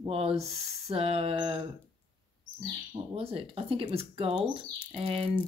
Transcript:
Was, what was it? I think it was gold, and